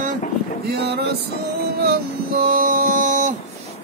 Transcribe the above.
Ya Rasulullah.